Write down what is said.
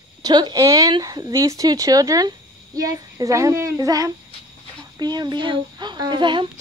Took in these two children? Yes. Is that him? Is that him? Be him, be him. Is that him?